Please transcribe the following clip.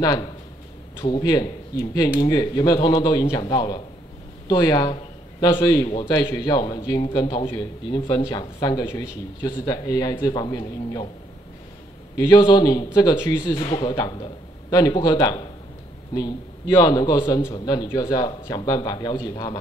案、图片、影片、音乐，有没有通通都影响到了？对呀。那所以我在学校，我们已经跟同学已经分享3个学期，就是在 AI 这方面的应用。也就是说，你这个趋势是不可挡的。那你不可挡，你又要能够生存，那你就是要想办法了解它嘛。